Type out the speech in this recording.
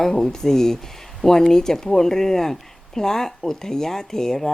2564 วันนี้จะพูดเรื่องพระอุทยเถระ